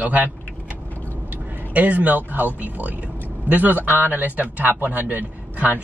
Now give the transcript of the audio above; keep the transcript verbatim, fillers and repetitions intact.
Okay? Is milk healthy for you? This was on a list of top one hundred